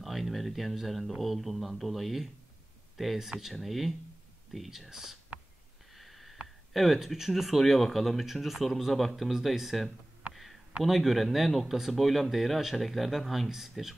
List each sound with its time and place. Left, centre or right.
0.0 s speech: centre
3.2 s speech: centre
5.9 s a sound: centre
6.7 s speech: centre
10.3 s a sound: centre
10.8 s speech: centre